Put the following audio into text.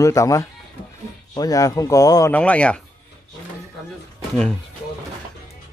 Nước tắm á? Có nhà không có nóng lạnh à? Ừ.